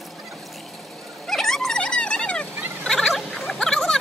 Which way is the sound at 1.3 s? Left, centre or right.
Centre.